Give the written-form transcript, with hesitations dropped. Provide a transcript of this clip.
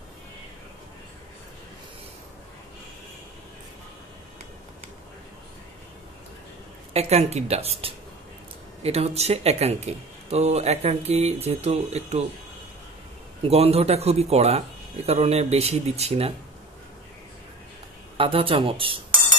একাঙ্কির dust, এটা হচ্ছে একাঙ্কি। তো একাঙ্কি যেহেতু একটু গন্ধটা খুবই কড়া, এ কারণে বেশি দিচ্ছি না, আধা চামচ।